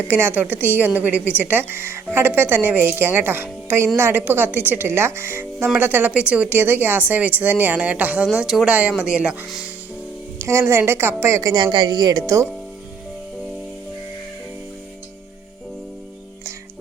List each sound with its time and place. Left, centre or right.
0.1 s a woman's voice: right
8.3 s speech: centre
10.3 s a woman's voice: right
11.5 s speech: right